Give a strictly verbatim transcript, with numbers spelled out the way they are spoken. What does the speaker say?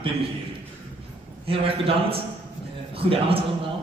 Pim geven. Heel erg bedankt. Uh, goedenavond allemaal.